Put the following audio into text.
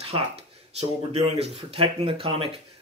Top. So what we're doing is we're protecting the comic.